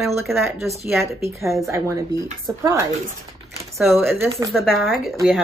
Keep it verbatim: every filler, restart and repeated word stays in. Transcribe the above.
Look at that just yet because I want to be surprised. So this is the bag. We have